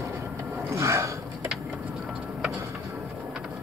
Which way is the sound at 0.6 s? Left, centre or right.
Right.